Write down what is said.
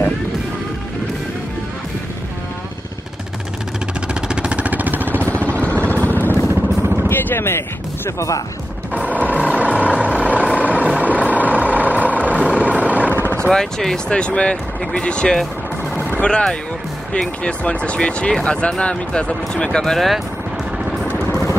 Jedziemy, szefowa. Słuchajcie, jesteśmy, jak widzicie, w raju. Pięknie słońce świeci, a za nami, teraz obrócimy kamerę.